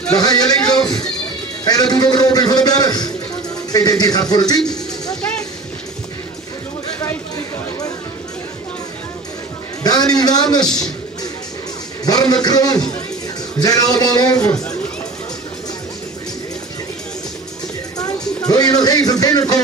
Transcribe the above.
Dan ga je linksaf. En dat doet ook Robin van den Berg. Ik denk die gaat voor het team. Dani Waanders. Warme Krul. We zijn allemaal over. Wil je nog even binnenkomen?